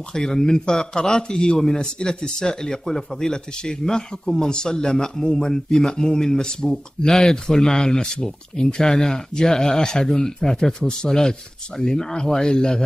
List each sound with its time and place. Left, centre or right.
0.1 s speech: centre
7.0 s speech: centre